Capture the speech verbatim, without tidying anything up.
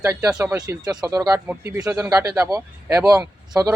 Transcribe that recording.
চারটার সময় শিলচর সদরঘাট মূর্তি বিসর্জন ঘাটে যাব এবং সদর।